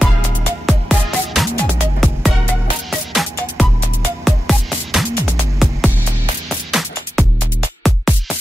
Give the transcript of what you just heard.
(no speech)